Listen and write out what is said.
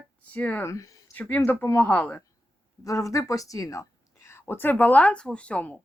Щоб їм допомагали. Завжди постійно. Оцей баланс у всьому.